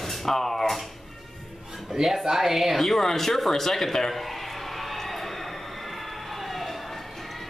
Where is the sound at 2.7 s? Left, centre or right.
Centre.